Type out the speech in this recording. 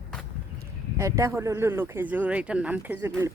এটা হলো লুলু খেজুর, এটার নাম খেজুর।